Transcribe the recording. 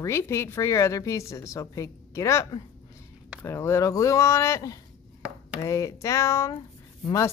Repeat for your other pieces. So pick it up, put a little glue on it, lay it down. Must.